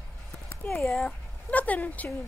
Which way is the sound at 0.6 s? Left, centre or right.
Centre.